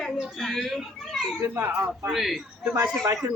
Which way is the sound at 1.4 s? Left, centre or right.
Right.